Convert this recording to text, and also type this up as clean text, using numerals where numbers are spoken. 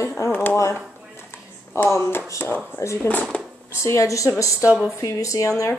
I don't know why. So as you can see, I just have a stub of PVC on there.